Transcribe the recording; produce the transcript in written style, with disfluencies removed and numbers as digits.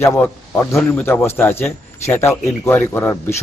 যাবৎ অর্ধনির্মিত অবস্থা আছে, সেটাও ইনকোয়ারি করার বিষয়।